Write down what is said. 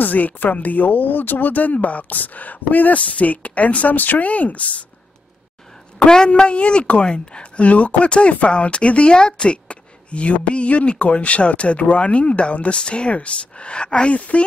Music from the old wooden box with a stick and some strings. Grandma Unicorn, look what I found in the attic! Ubi Unicorn shouted, running down the stairs. I think